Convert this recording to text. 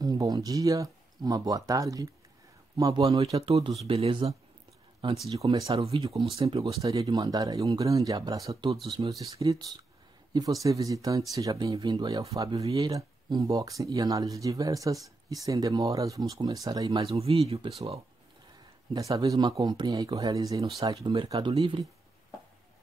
Um bom dia, uma boa tarde, uma boa noite a todos, beleza? Antes de começar o vídeo, como sempre, eu gostaria de mandar aí um grande abraço a todos os meus inscritos. E você, visitante, seja bem-vindo aí ao Fábio Vieira, unboxing e análises diversas. E sem demoras, vamos começar aí mais um vídeo, pessoal. Dessa vez uma comprinha aí que eu realizei no site do Mercado Livre.